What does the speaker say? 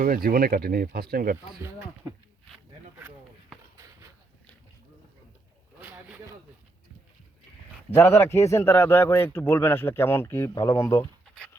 জীবনে কাটিনি, first time কাটতেছি। যারা যারা খেয়েছেন তারা দয়া করে একটু বলবেন আসলে কেমন কি ভালো মন্দ।